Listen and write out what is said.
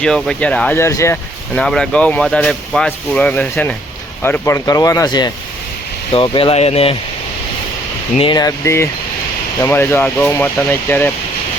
અત્યારે હાજર છે અને આપણા ગૌ માતાને પાંચ ફૂલ છે ને અર્પણ કરવાના છે. તો પહેલાં એને નીણ આપી દઈએ. તમારે જો આ ગૌ માતાને અત્યારે.